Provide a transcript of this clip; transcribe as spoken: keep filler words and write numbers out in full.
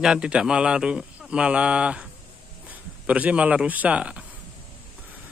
Tidak malah malah bersih, malah rusak.